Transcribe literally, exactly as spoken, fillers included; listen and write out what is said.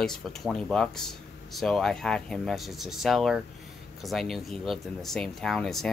For twenty bucks. So I had him message the seller because I knew he lived in the same town as him.